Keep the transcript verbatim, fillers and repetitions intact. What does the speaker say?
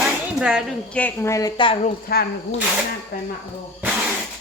นี่แบบดึงแจกมาเลยตาโรงทานคุยนั่นไปมาโล.